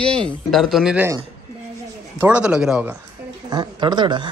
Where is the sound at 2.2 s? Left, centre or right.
Centre.